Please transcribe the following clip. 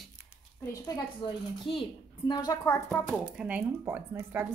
Peraí, deixa eu pegar a tesourinha aqui, senão eu já corto com a boca, né? E não pode, senão estraga.